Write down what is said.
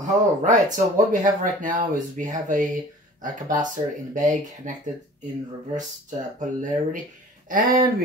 Alright, so what we have right now is we have a capacitor in the bag connected in reverse polarity, and we